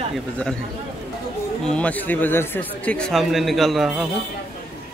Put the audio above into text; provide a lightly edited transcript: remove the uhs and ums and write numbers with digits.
ये बाज़ार है, मछली बाज़ार से ठीक सामने निकल रहा हूँ।